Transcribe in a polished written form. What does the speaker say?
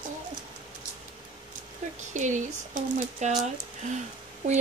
Oh, they're kitties. Oh my god. We